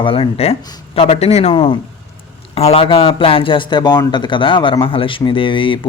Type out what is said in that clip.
కావాలంటే. కాబట్టి నేను అలాగా ప్లాన్ చేస్తే బాగుంటుంది కదా వరమహాలక్ష్మీదేవి.